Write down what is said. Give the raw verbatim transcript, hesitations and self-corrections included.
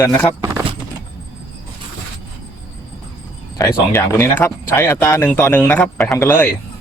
อนนะครับ ใช้สองอย่างตัวนี้นะครับ ใช้อัตราหนึ่งต่อหนึ่งนะครับ ไปทำกันเลย